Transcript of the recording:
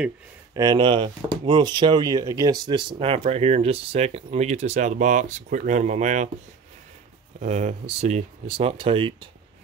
And we'll show you against this knife right here in just a second. Let me get this out of the box and quit running my mouth. Let's see, it's not taped.